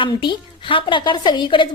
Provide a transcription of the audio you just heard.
आमटी हा प्रकार सगळीकडेच.